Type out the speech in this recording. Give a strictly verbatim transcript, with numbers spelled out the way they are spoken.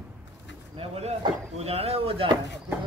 मैं बोला तू जाने वो जाने।